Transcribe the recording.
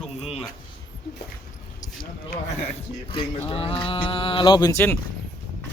ถุงนึงน่ะ รอเบนซิน